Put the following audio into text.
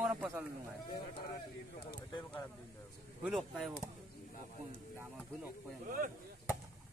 Orang pasal lungai. Bulok kayo. Lama bulok ko.